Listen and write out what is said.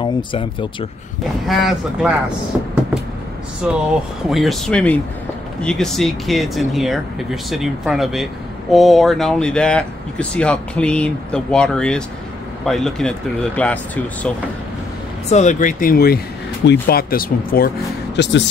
Own sand filter. It has a glass, so when you're swimming, you can see kids in here if you're sitting in front of it. Or not only that, you can see how clean the water is by looking at through the glass too. So the great thing we bought this one for, just to